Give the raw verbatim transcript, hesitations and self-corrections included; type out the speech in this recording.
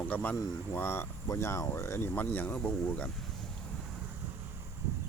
กับมันหัวบ่ยาวอันนี้มันหยังบ่ฮู้กัน